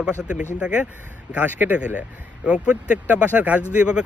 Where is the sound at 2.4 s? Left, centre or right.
Right.